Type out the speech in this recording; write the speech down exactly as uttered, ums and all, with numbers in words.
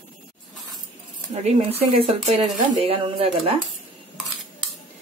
ನೋಡಿ, ಮೆಣಸಿನ್ಕಾಯಿ ಸ್ವಲ್ಪ ಇರೋದ್ರಿಂದ ಬೇಗ ನುಣ್ಣಗಾಗಲ್ಲ.